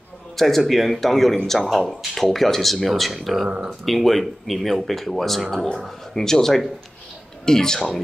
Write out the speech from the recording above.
在这边当幽灵账号投票其实没有钱的，因为你没有被 KYC 过，你只有在议场。